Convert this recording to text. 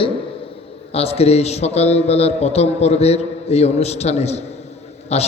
আজকের এই সকালবেলার প্রথম পর্বের এই অনুষ্ঠানের।